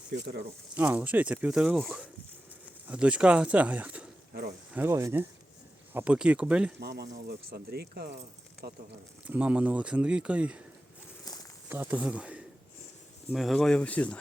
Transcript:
1,5 року. А, лишиться 1,5 року. А дочка цього як то? Герой. Героя, ні? А по якій кобилі? Мама на Олександрійка, тато герой. Мама на Олександрійка і тато герой. Ми героя ви всі знаємо.